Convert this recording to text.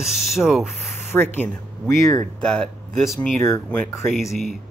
It's so freaking weird that this meter went crazy.